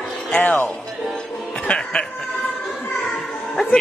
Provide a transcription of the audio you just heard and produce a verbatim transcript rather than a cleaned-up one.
L. What's